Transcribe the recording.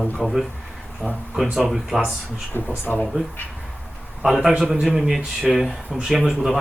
Naukowych dla końcowych klas szkół podstawowych, ale także będziemy mieć tą przyjemność budowania.